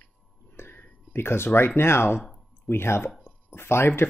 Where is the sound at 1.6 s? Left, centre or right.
Left.